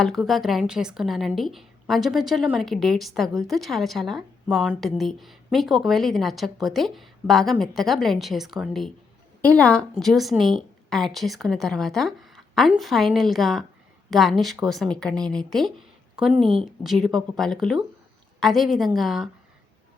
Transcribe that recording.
పలుకుగా grind చేసుకున్నానండి. మధ్య మధ్యలో మనకి డేట్స్ తగులుతూ చాలా చాలా బాగుంటుంది. మీకు ఒకవేళ ఇది నచ్చకపోతే బాగా మెత్తగా బ్లెండ్ చేసుకోండి. ఇలా జ్యూస్ని యాడ్ చేసుకున్న తర్వాత అండ్ ఫైనల్గా గార్నిష్ కోసం ఇక్కడ నేనైతే కొన్ని జీడిపప్పు పలుకులు, అదేవిధంగా.